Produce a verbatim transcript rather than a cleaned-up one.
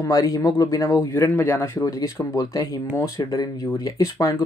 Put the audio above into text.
हमारी हीमोग्लोबिन है वो यूरिन में जाना शुरू हो जाएगी, इसको हम बोलते हैं हीमोसिडरिन यूरिया। इस पॉइंट को।